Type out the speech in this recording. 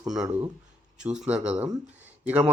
ఉన్నాడు. చూస్తున్నారు కదా ఇక్కడ.